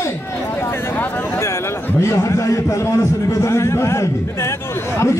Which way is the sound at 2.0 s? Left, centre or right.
Left.